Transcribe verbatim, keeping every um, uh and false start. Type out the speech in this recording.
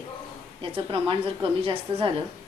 याचं प्रमाण जर कमी जास्त झालं.